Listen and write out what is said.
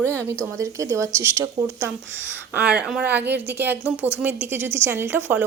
আমি তোমাদেরকে দেওয়ার চেষ্টা করতাম। আর আমার আগের দিকে একদম প্রথমের দিকে যদি চ্যানেলটা ফলো।